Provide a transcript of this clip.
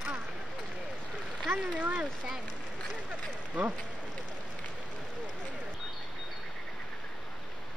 Cando ne voy a usar. No?